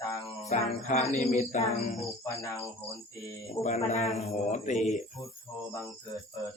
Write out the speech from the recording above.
Saṅghanimittaṃ. Uppannaṃ hoti. Uppannaṃ hoti. พุทโธบังเกิดเปิด